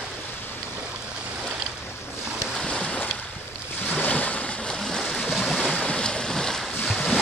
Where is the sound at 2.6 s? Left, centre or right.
Centre.